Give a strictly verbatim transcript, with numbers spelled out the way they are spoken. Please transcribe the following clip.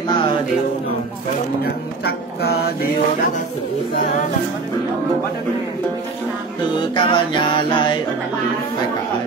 Mà điều nòng con nhắn chắc điều đã sự ra từ các nhà lại ông phải cải.